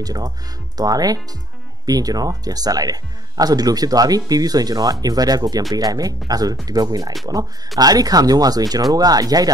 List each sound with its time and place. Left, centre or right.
0.0 s speech: right